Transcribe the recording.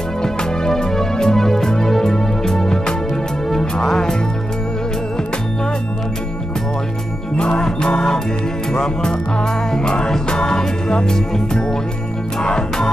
I heard my mommy calling, my mommy. From her eyes, teardrops were falling.